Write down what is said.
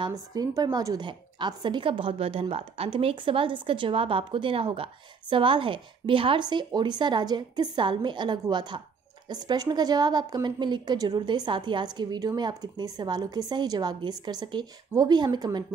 नाम स्क्रीन पर मौजूद है। आप सभी का बहुत बहुत धन्यवाद। अंत में एक सवाल जिसका जवाब आपको देना होगा। सवाल है, बिहार से ओडिशा राज्य किस साल में अलग हुआ था? इस प्रश्न का जवाब आप कमेंट में लिखकर जरूर दें। साथ ही आज के वीडियो में आप कितने सवालों के सही जवाब गेस कर सके वो भी हमें कमेंट में।